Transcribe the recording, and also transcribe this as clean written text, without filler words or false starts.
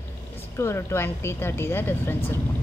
Just ஒரு 20-30 தான் difference இருக்கும்.